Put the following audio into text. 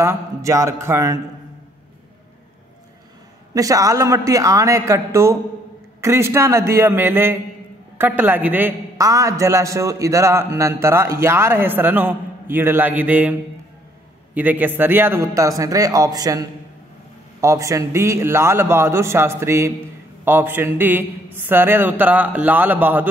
Jharkhand. Next Almatti ಅಣೆಕಟ್ಟು ಕೃಷ್ಣಾ ನದಿಯ ಮೇಲೆ ಕಟ್ಟಲಾಗಿದೆ. ಆ ಜಲಾಶಯವು ಇದರ ನಂತರ ಯಾರ ಹೆಸರನ್ನು ಇಡಲಾಗಿದೆ? ಇದಕ್ಕೆ ಸರಿಯಾದ ಉತ್ತರ ಸ್ನೇಹಿತರೆ option D Lal Bahadur Shastri. Option D ಸರಿಯಾದ ಉತ್ತರ ಲಾಲ್ ಬಹದ್ದೂರ್.